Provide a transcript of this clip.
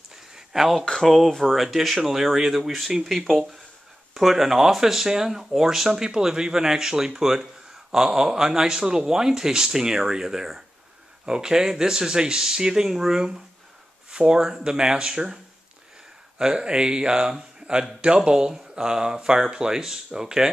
alcove or additional area that we've seen people put an office in, or some people have even actually put a nice little wine tasting area there. Okay, this is a sitting room for the master, a double fireplace, okay.